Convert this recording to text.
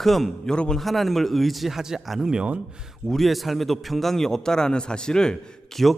여러분, 하나님을 의지하지 않으면 우리의 삶에도 평강이 없다라는 사실을 기억.